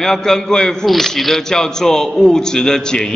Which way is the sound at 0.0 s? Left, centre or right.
Centre.